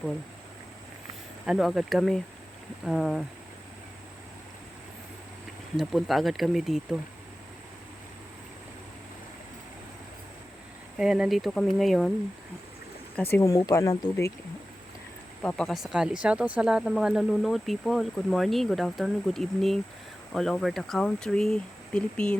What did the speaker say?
Ano agad kami, napunta agad kami dito. Kaya nandito kami ngayon kasi humupa ng tubig. Papakasakali. Shoutout sa lahat ng mga nanonood, people. Good morning, good afternoon, good evening, all over the country, Philippines.